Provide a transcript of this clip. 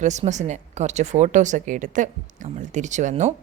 ക്രിസ്മസിന് കുറച്ച് ഫോട്ടോസൊക്കെ എടുത്ത് നമ്മൾ തിരിച്ചു വന്നു.